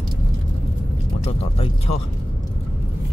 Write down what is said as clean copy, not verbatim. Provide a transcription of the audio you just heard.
Một chỗ tỏ tay cho.